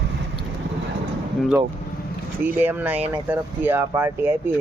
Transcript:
જો ઈ બે એમના એના તરફથી આ પાર્ટી આપી.